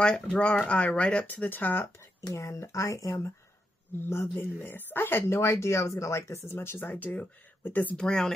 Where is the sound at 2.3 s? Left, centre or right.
Left.